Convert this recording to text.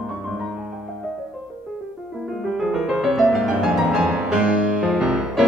(no speech)